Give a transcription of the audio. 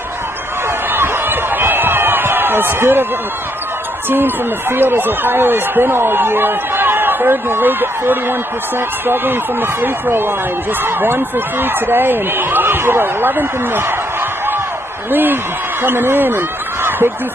As good of a team from the field as Ohio has been all year. Third in the league at 41%, struggling from the free throw line. Just 1 for 3 today, and they were 11th in the league coming in, and big defense.